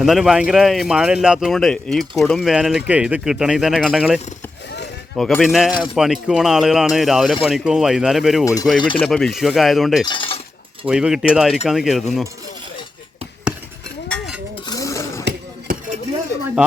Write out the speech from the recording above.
എന്നാലും ഭയങ്കര ഈ മഴ ഇല്ലാത്തതുകൊണ്ട് ഈ കൊടും വേനൽക്ക് ഇത് കിട്ടണമെങ്കിൽ തന്നെ കണ്ടങ്ങൾ ഒക്കെ പിന്നെ പണിക്ക് പോണ ആളുകളാണ്. രാവിലെ പണിക്ക് പോകും, വൈകുന്നേരം വരും. ഓൽക്ക് ഒഴിവ് കിട്ടില്ല. അപ്പോൾ വിഷുവൊക്കെ ആയതുകൊണ്ട് ഒഴിവ് കിട്ടിയതായിരിക്കാമെന്ന് കരുതുന്നു.